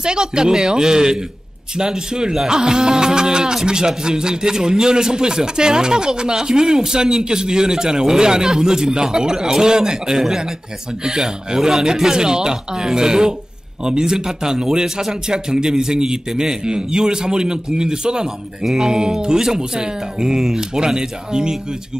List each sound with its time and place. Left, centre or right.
0.0 s a man's voice: centre